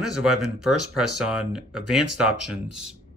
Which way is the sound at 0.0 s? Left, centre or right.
Centre.